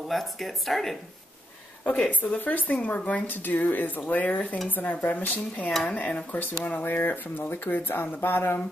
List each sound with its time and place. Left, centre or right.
0.1 s speech: centre
1.9 s speech: left